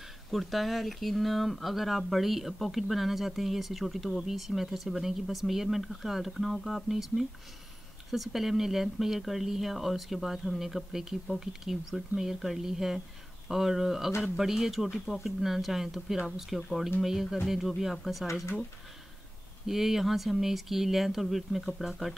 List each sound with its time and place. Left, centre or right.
0.3 s speech: centre
18.2 s speech: left
19.6 s speech: centre